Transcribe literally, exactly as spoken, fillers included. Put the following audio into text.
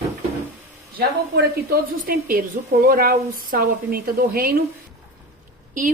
Já vou pôr aqui todos os temperos, o colorau, o sal, a pimenta do reino e